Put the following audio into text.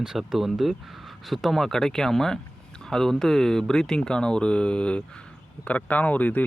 சத்து வந்து சுத்தமாக கிடைக்காம அது வந்து ப்ரீத்திங்க்கான ஒரு கரெக்டான ஒரு இது.